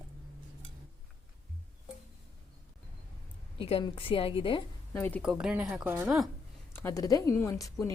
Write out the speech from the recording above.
ಈಗ ಮಿಕ್ಸಿ ಆಗಿದೆ. ನಾವು ಇದಕ್ಕೆ ಒಗ್ಗರಣೆ ಹಾಕೊಳ್ಳೋಣ. ಅದರದ್ದೇ ಇನ್ನೂ ಒಂದು ಸ್ಪೂನ್.